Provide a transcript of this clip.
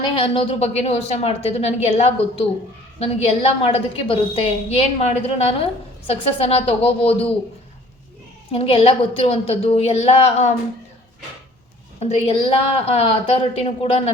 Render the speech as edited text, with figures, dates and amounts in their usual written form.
ಅನ್ನೋದ್ರ ಬಗ್ಗೆನೂ ಯೋಚನೆ ಮಾಡ್ತಾಯಿದ್ರು. ನನಗೆಲ್ಲ ಗೊತ್ತು, ನನಗೆ ಎಲ್ಲ ಮಾಡೋದಕ್ಕೆ ಬರುತ್ತೆ, ಏನು ಮಾಡಿದರೂ ನಾನು ಸಕ್ಸಸ್ಸನ್ನು ತೊಗೋಬೋದು, ನನಗೆ ಎಲ್ಲ ಗೊತ್ತಿರುವಂಥದ್ದು, ಎಲ್ಲ ಅಂದರೆ ಎಲ್ಲ ಅಥಾರಿಟಿನೂ ಕೂಡ.